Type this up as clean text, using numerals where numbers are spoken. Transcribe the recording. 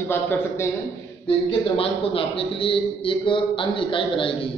बात कर सकते हैं। तो इनके द्रव्यमान को नापने के लिए एक अन्य इकाई बनाई गई।